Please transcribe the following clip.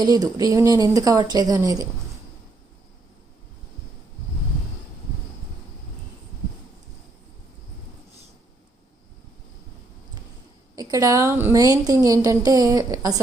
తెలీదు రీయూనియన్ ఎందుకు అవ్వట్లేదు అనేది. ఇక్కడ మెయిన్ థింగ్ ఏంటంటే అసలు.